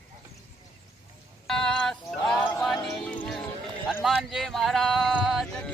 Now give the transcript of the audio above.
Hanumanji Maharaj.